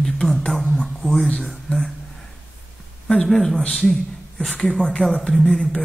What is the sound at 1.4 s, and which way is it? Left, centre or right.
Speech, centre.